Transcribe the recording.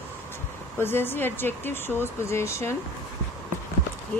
Possessive adjective shows possession.